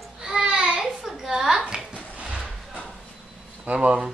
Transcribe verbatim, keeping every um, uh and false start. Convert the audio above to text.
Hi, I forgot. Hi, Mommy.